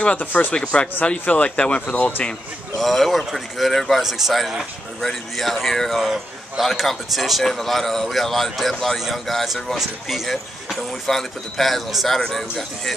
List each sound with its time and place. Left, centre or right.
0.0 s speech: left
2.8 s a man's voice: centre